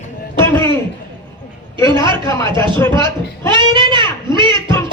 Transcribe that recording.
तुम्ही येणार का माझ्या सोबत? हो, येणार ना. मी.